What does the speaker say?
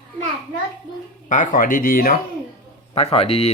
แบบรถ ป้าขอดีๆเนาะ ป้าขอดีๆ